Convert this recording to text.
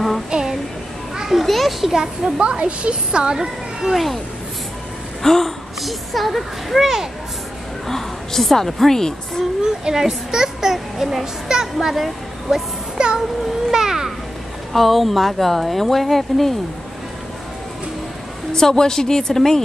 And then she got to the ball and she saw the prince. She saw the prince. She saw the prince. And her sister and her stepmother was so mad. Oh my God. And what happened then? So what she did to the man?